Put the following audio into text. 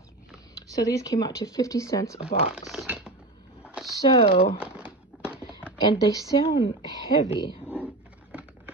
So these came out to 50 cents a box. So, and they sound heavy.